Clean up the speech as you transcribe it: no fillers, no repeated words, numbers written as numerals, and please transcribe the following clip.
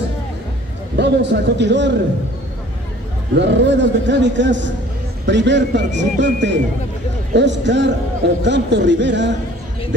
Vamos a continuar las ruedas mecánicas. Primer participante, Oscar Ocampo Rivera.